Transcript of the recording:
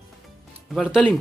Bartolín.